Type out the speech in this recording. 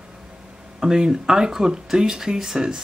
I mean, I could, these pieces.